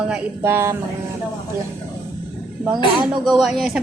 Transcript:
Mga iba, mga ano gawa niya sa.